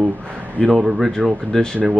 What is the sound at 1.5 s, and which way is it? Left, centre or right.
Speech, centre.